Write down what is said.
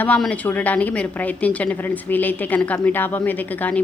చందమామను చూడడానికి మీరు ప్రయత్నించండి ఫ్రెండ్స్. వీలైతే కనుక మీ డాబా మీదకి కానీ.